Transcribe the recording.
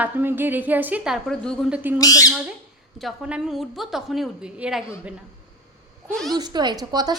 বাথরুমে গিয়ে রেখে আসি, তারপরে 2 ঘন্টা 3 ঘন্টা ঘুমাবে। যখন আমি উঠবো তখনই উঠবে, এর আগে উঠবে না। খুব দুষ্ট হয়েছে, কথা।